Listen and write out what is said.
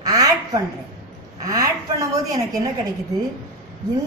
Add பண்ணுறேன். Add பண்ணும்போது எனக்கு என்ன கிடைக்குது?